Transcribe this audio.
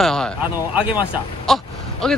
あげました。あ、あげ。